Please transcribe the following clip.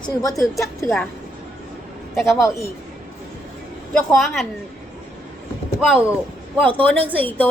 ซื้อบ่ถืกจักเทื่อ แต่ก็เว้าอีก เจ้าของหั่นเว้าตัวหนึ่งซื้ออีกตัว